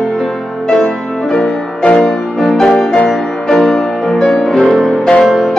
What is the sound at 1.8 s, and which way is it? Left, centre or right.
Music, left.